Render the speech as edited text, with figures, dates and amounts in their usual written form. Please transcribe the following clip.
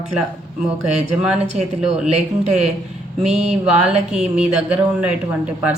అట్లా ఒక యజమాని చేతిలో, లేకుంటే మీ వాళ్ళకి మీ దగ్గర ఉండేటువంటి.